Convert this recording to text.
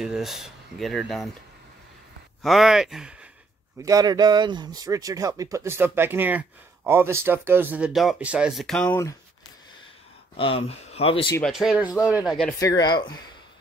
Do this, get her done. All right, we got her done. Mr. Richard helped me put this stuff back in here. All this stuff goes to the dump besides the cone. Obviously my trailer's loaded. I got to figure out.